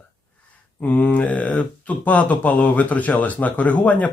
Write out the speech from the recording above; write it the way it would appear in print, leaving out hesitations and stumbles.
Тут багато палива витрачалось на коригування.